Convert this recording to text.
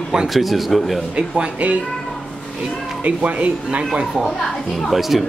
Increase is good, yeah. 8.8, 8.8, 9.4. But still.